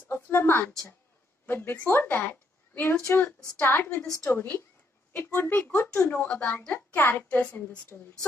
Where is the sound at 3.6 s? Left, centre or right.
Left.